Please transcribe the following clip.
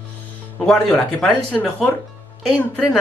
Guardiola, que para él es el mejor entrenador.